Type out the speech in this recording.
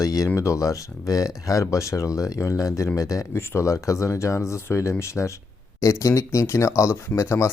20 dolar ve her başarılı yönlendirmede 3 dolar kazanacağınızı söylemişler. Etkinlik linkini alıp MetaMask.